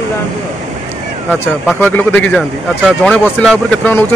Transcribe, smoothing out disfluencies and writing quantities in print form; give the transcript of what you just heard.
ଆଚ୍ଛା, ପାଖାପାଖି ଲୋକ ଦେଇକି ଯାଆନ୍ତି। ଆଚ୍ଛା, ଜଣେ ବସିଲା ଉପରେ କେତେ ଟଙ୍କା ନେଉଛନ୍ତି?